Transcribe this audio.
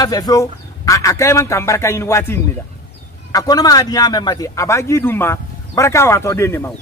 Fɛ fewu a ka man kan barika ɲini waati in de la. A kɔnɔma y'a di mɛn ma ten, a b'a ji dun ma barika watɔ den de ma o.